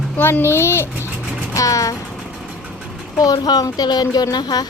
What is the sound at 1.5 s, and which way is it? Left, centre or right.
Music, left.